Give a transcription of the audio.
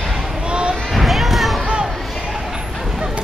Well, they don't have a coach.